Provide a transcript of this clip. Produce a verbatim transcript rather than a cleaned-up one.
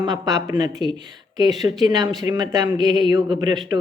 પાપ નથી કે શુચિનામ શ્રીમતામ ગેહે યોગ ભ્રષ્ટો.